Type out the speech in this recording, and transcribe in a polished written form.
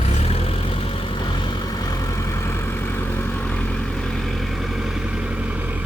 (no speech)